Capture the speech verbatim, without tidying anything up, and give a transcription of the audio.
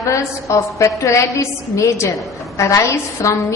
Fibers of pectoralis major arise from